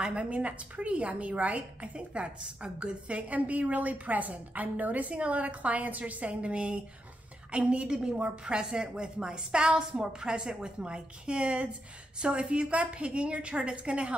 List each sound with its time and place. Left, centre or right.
0.0 s a woman's voice: right
6.4 s a woman's voice: right